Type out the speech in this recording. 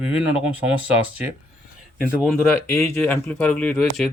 বিভিন্ন রকম সমস্যা আসছে। কিন্তু বন্ধুরা, এই যে অ্যাম্পলিফায়ারগুলি রয়েছে,